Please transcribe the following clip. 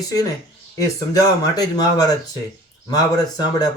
ને એ સમજાવવા માટે જ મહાભારત છે. મહાભારત સાંભળ્યા.